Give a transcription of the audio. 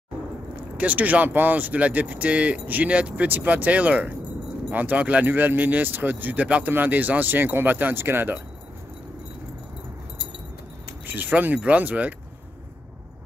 Qu'est-ce que j'en pense de la députée Ginette Petitpas Taylor en tant que la nouvelle ministre du département des Anciens combattants du Canada? She's from New Brunswick.